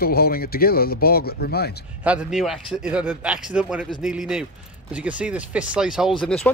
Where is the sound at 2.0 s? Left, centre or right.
Centre.